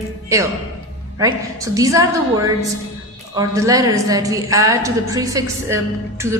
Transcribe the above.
Ill, right? So these are the words or the letters that we add to the prefix, to the